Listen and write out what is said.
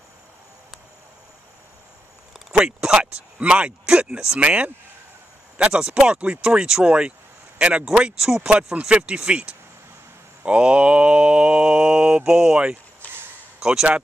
Great putt. My goodness, man. That's a sparkly three, Troy. And a great two putt from 50 feet. Oh, boy. Coach.